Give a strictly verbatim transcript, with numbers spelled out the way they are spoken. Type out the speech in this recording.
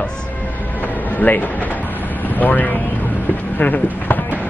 Late. Morning.